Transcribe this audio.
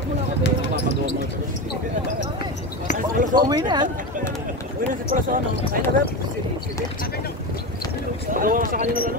Papagawa mo. Uwi na yan. Uwi na si Corazon. Ay, Pagawa ko sa kanila.